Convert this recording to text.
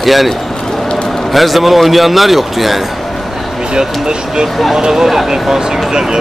Yani her zaman oynayanlar yoktu yani. Midyat'ın da şu 4 numara var ya, defansı güzel ya.